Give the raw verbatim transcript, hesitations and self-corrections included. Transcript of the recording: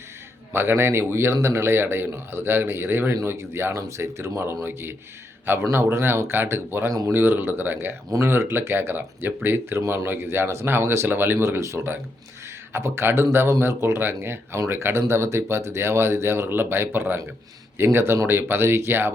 மகனே, நீ உயர்ந்த நிலையை அடையணும், அதுக்காக நீ இறைவனை நோக்கி தியானம் செய், திருமாலை நோக்கி அப்படின்னா உடனே அவன் காட்டுக்கு போகிறாங்க. முனிவர்கள் இருக்கிறாங்க. முனிவர்கிட்ட கேட்குறான், எப்படி திருமால் நோக்கி தியானம் செய்யணும்? அவங்க சில வழிமுறைகள் சொல்கிறாங்க. அப்போ கடுந்தவம் மேற்கொள்கிறாங்க. அவனுடைய கடுந்தவத்தை பார்த்து தேவாதி தேவர்கள்லாம் பயப்படுறாங்க. எங்கே தன்னுடைய பதவிக்கே ஆபத்து.